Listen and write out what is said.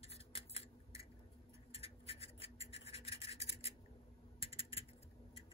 (no speech)